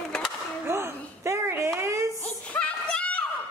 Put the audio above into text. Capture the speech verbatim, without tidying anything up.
There it is.